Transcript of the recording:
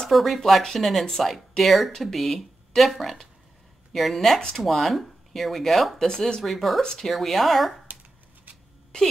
For reflection and insight. Dare to be different. Your next one, here we go. This is reversed. Here we are.